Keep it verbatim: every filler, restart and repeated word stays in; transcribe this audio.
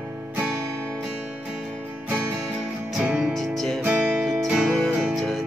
ถึงจะเจ็บแต่เธอจะ